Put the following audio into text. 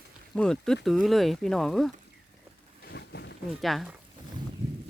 มืดตื้อๆเลยพี่น้องเอ้อ นี่จ้ะ